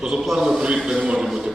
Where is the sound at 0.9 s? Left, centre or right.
Centre.